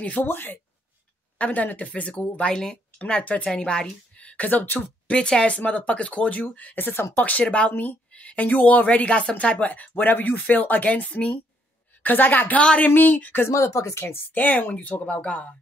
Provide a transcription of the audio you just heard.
Me for what? I haven't done nothing physical, violent. I'm not a threat to anybody. Because those two bitch ass motherfuckers called you and said some fuck shit about me. And you already got some type of whatever you feel against me. Because I got God in me. Because motherfuckers can't stand when you talk about God.